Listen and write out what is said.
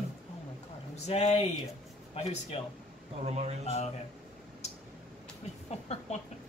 Oh my god, Jose! By whose skill? Oh, Romario's. Oh, okay. 24, 1.